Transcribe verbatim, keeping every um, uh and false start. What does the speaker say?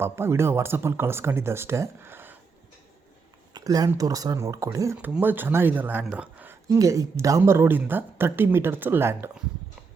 ಪಾಪ ವಿಡಿಯೋ ವಾಟ್ಸಪ್ಪಲ್ಲಿ ಕಳಿಸ್ಕೊಂಡಿದ್ದಷ್ಟೇ. ಲ್ಯಾಂಡ್ ತೋರಿಸ್ತಾರೆ, ನೋಡ್ಕೊಳ್ಳಿ. ತುಂಬ ಚೆನ್ನಾಗಿದೆ ಲ್ಯಾಂಡು. ಹಿಂಗೆ ಈ ಡಾಂಬರ್ ರೋಡಿಂದ thirty metres land.